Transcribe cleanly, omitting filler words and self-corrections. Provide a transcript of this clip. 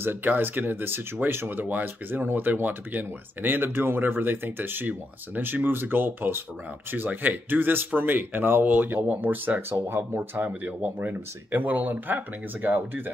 Is that guys get into this situation with their wives because they don't know what they want to begin with. And they end up doing whatever they think that she wants. And then she moves the goalposts around. She's like, hey, do this for me, and I'll want more sex. I'll have more time with you. I want more intimacy. And what will end up happening is the guy will do that.